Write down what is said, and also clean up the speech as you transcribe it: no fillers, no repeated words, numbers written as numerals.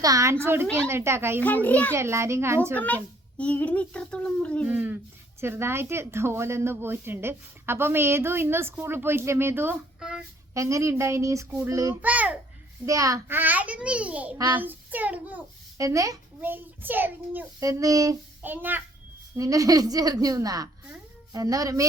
കാണിച്ചു കൊടുക്കുന്ന കേട്ടാ, കൈ മുറിഞ്ഞിട്ട് എല്ലാരെയും കാണിച്ചു കൊടുക്കുന്നു. ഇവിടുന്ന് ഇത്രത്തോളം മുറിഞ്ഞു. ചെറുതായിട്ട് തോലൊന്ന് പോയിട്ടുണ്ട്. അപ്പൊ മേതു ഇന്ന് സ്കൂളിൽ പോയിട്ടില്ലേ? മേതു എങ്ങനെയുണ്ടായിനി സ്കൂളില്? ഇതെയാ? ആടുന്നില്ലേ? വലിച്ചെറിഞ്ഞു. എന്ന്? വലിച്ചെറിഞ്ഞു. എന്ന്? എന്നാ? നിന്നെ വലിച്ചെറിഞ്ഞു എന്നാ? എന്താ പറയാ?